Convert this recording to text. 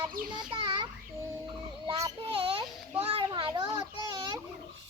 স্বাধীনতা লাভের পর ভারতের।